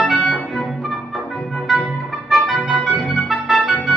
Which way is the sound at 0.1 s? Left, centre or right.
Centre.